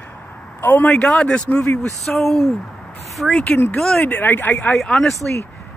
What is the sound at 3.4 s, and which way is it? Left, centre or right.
Speech, left.